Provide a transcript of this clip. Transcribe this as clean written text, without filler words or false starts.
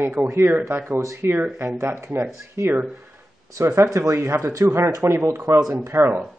It go here, that goes here, and that connects here. So effectively, you have the 220 volt coils in parallel.